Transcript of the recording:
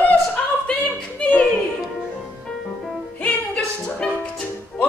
Auf dem Knie, hingestreckt.